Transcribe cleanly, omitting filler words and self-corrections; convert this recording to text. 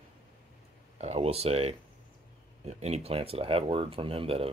I will say, any plants that I have ordered from him that